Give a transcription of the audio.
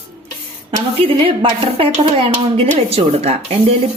നമുക്കിതിൽ butter paper വേണമെങ്കിൽ വെച്ച് കൊടുക്കാം. എന്റെ കയ്യിൽ.